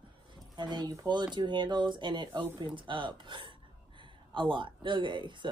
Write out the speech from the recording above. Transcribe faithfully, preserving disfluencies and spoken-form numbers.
And then you pull the two handles and it opens up a lot. Okay, so.